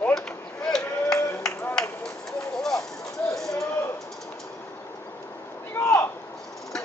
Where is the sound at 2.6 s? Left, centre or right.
Centre.